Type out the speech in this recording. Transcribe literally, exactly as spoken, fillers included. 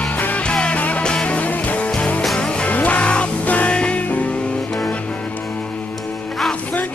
Wild thing, I think.